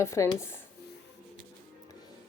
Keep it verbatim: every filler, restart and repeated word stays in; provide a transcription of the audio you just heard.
Friends.